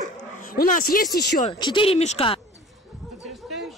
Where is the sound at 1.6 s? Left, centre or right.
Centre.